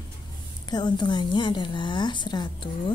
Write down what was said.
Keuntungannya adalah 100.